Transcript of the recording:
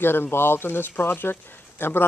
Get involved in this project. But